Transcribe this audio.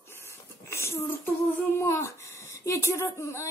Чортова зима. Я через.